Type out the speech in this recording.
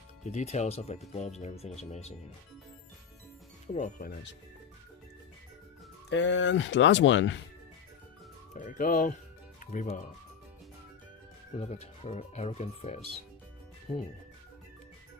The details of like the gloves and everything is amazing here. Overall, quite nice. And the last one. There you go. Reva. Look at her arrogant face.